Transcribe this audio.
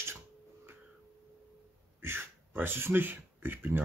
Ich weiß es nicht. Ich bin ja